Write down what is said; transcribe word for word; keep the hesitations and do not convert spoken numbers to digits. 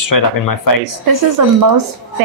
Straight up in my face. This is the most